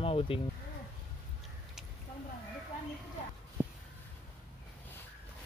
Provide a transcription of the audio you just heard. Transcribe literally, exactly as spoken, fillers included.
ஊற்றிக்கிங்க.